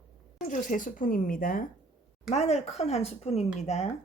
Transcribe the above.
청주 3스푼입니다. 마늘 큰 1스푼입니다.